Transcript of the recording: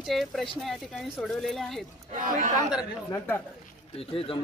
चे प्रश्न या ठिकाणी सोडवलेले आहेत. इथे.